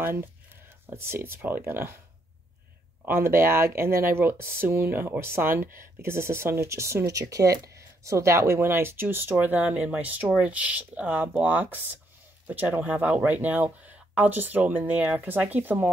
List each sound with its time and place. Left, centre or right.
0.0 s speech: right
3.1 s speech: right